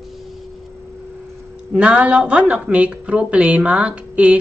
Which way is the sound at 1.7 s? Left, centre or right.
Centre.